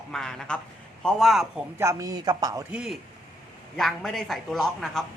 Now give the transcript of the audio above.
มานะครับ เพราะว่าผมจะมีกระเป๋าที่ ยังไม่ได้ใส่ตัวล็อกนะครับ